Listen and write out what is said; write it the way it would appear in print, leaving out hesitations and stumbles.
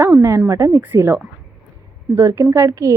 ఉన్నాయన్నమాట మిక్సీలో. దొరికిన కాడికి.